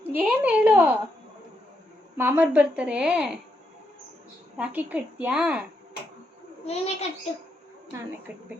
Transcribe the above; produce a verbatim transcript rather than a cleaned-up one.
ಏನು ಹೇಳು? ಮಾಮರ್ ಬರ್ತಾರೆ, ರಾಖಿ ಕಟ್ತೀಯಾ? ನೀನೇ ಕಟ್ಟು. ನಾನೇ ಕಟ್ಬೇಕು.